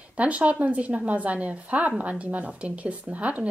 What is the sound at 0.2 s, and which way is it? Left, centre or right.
A woman's voice, right.